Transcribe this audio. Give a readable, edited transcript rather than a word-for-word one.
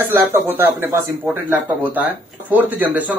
Laptop होता है अपने पास, इंपोर्टेड लैपटॉप होता है, 4th generation.